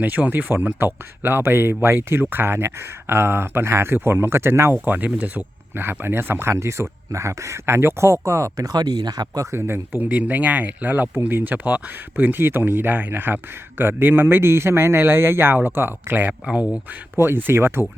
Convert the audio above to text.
ในช่วงที่ฝนมันตก แล้วเอาไปไว้ที่ลูกค้าเนี่ย ปัญหาคือผลมันก็จะเน่าก่อนที่มันจะสุกนะครับ อันนี้สำคัญที่สุดนะครับ การยกโคกก็เป็นข้อดีนะครับ ก็คือ 1 ปรุงดินได้ง่าย แล้วเราปรุงดินเฉพาะพื้นที่ตรงนี้ได้นะครับ เกิดดินมันไม่ดีใช่ไหมในระยะยาวเราก็เอาแกลบเอาพวกอินทรีย์วัตถุ